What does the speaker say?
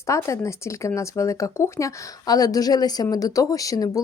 Стати, настільки в нас велика кухня, але дожилися ми до того, що не було.